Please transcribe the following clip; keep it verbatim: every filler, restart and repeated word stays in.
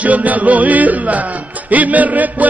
Al oírla y me recuerda.